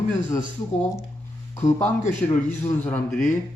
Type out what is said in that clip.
하면서 쓰고 그 빵교시를 이수한 사람들이.